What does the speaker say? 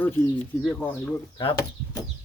สิวิเคราะห์ให้เบิ่ง ครับ